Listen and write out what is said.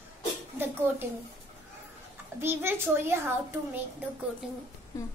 The coating. We will show you how to make the coating.